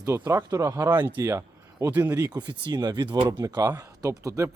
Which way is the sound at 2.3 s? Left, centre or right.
Right.